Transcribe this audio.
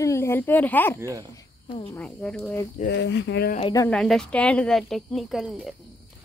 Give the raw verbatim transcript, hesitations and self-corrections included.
Will help your hair. Yeah. Oh my God, what, uh, I don't, I don't understand the technical.